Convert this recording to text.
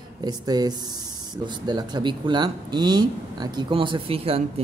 Este es los de la clavícula y aquí, como se fijan,